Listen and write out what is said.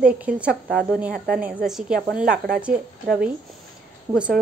देखील शकता दोन्ही हाताने, जशी की आपण लाकडाची रवी घुसळू.